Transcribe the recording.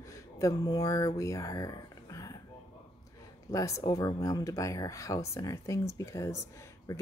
the more we are less overwhelmed by our house and our things, because we're